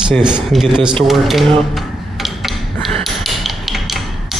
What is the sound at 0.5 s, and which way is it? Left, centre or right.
Speech, centre.